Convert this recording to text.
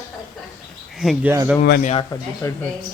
Game રમવાની આખો દી.